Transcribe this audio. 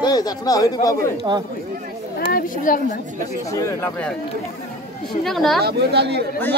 जाथ'ना होदोंबाबो। बेसे जागोन? बेसे जागोन ना?